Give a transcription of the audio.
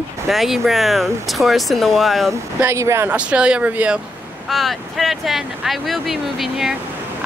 Maggie Brown, tourist in the wild. Maggie Brown, Australia review. 10 out of 10. I will be moving here.